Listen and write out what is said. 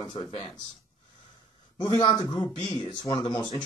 To advance. Moving on to Group B, it's one of the most